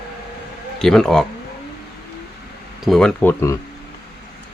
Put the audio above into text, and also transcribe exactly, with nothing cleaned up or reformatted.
ที่มันออก มือวันพุธ